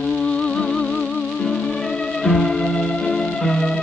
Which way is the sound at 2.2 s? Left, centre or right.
Centre.